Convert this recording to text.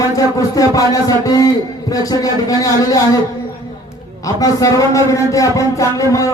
त्यांच्या कुस्त्या पाहण्यासाठी प्रेक्षक या ठिकाणी आलेले आहेत. आपणा सर्वांना विनंती, आपण चांगले.